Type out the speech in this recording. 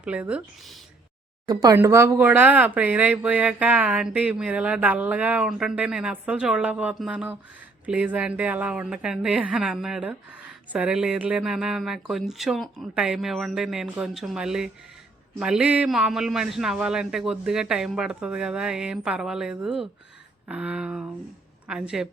లేదు. పండుబాబు కూడా ప్రేయర్ అయిపోయాక, ఆంటీ మీరు ఇలా డల్గా ఉంటుంటే నేను అస్సలు చూడలేకపోతున్నాను, ప్లీజ్ ఆంటీ అలా ఉండకండి అని అన్నాడు. సరే లేదులే నాన్న, నాకు కొంచెం టైం ఇవ్వండి, నేను కొంచెం మళ్ళీ మళ్ళీ మామూలు మనిషిని అవ్వాలంటే కొద్దిగా టైం పడుతుంది కదా, ఏం పర్వాలేదు అని చెప్పి.